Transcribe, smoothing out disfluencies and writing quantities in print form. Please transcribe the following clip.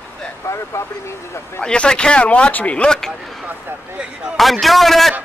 Private property means there's a fence. Yes, I can. Watch me. Look. I'm doing it.